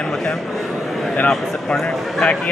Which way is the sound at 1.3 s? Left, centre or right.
Centre.